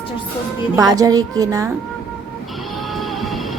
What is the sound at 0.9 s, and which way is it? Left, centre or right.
Speech, centre.